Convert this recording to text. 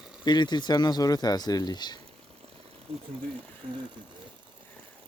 1 litr içəndən sonra təsir eləyir. Bu üçüncü litrdir.